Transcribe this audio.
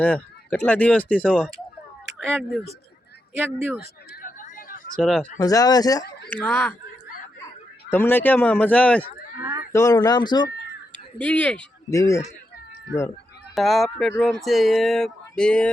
હે, કેટલા દિવસથી છો? એક દિવસ, એક દિવસ. સરસ, મજા આવે છે? હા. તમને કેમ આ મજા આવે છે? તમારું નામ શું? દિવ્યેશ. દિવ્યેશ, બરોબર. આ આપણે ડ્રોન છે 1, 2.